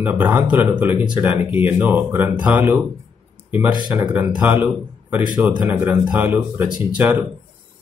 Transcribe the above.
ఉన్న భ్రాంతులను తొలగించడానికి ఎన్నో గ్రంథాలు, విమర్శన గ్రంథాలు, పరిశోధన గ్రంథాలు రచించారు.